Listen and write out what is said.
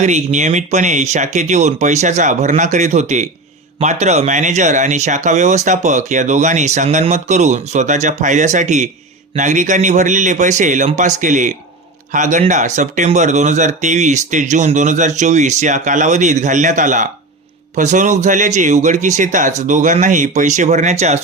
नागरिक नियमितपणे शाखेत येऊन पैशाचा भरणा करीत होते. मात्र मॅनेजर आणि शाखा व्यवस्थापक या दोघांनी संगनमत करून स्वतःच्या फायद्यासाठी नागरिकांनी भरलेले पैसे लंपास केले. हा गंडा सप्टेंबर 2023 ते जून 2024 या कालावधीत घालण्यात आला. फसवणूक झाल्याचे उघडकीस येताच दोघांनाही पैसे भरण्याच्या.